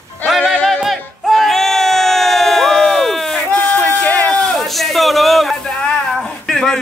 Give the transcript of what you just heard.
Vai, vai, vai, vai! Estourou!